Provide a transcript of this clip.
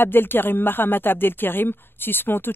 Abdelkarim Mahamat Abdelkarim suspend toutes